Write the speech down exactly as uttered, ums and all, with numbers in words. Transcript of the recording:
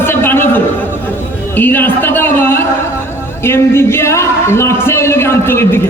বানাবো। এই রাস্তাটা আবার এমদি গিয়া লাগছে ওই লোকে আমতলির দিকে।